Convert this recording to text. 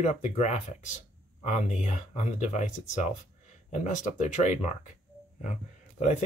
Up the graphics on the device itself and messed up their trademark. You know? But I think.